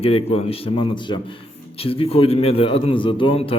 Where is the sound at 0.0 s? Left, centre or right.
Left.